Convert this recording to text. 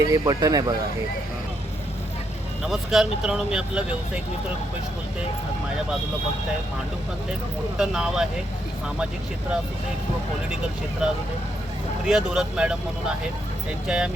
हे बटन आहे बघा हे. नमस्कार मित्रांनो, मी आपला व्यावसायिक मित्र रुपेश बोलते. आज माझ्या बाजूला बघताय, भांडूपमधले एक मोठं नाव आहे, सामाजिक क्षेत्र असू दे किंवा पॉलिटिकल क्षेत्र असू दे, सुप्रिया धुरत मॅडम म्हणून आहेत. त्यांच्या या.